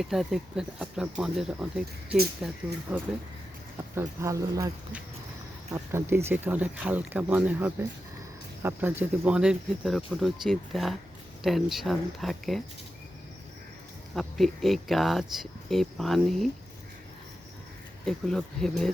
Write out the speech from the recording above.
এটা দেখবেন আপনার মনের অনেক চিন্তা দূর হবে, আপনার ভালো লাগবে, আপনার নিজেকে অনেক হালকা মনে হবে। আপনার যদি মনের ভিতরে কোনো চিন্তা, টেনশন থাকে, আপনি এই গাছ, এই পানি এগুলো ভেবে।